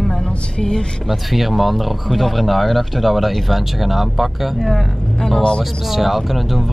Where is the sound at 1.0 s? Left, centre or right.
Centre.